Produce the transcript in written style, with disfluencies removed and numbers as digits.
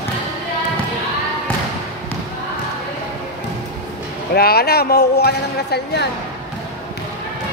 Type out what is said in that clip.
Wala ka na, makukuha na ng La Salle niyan.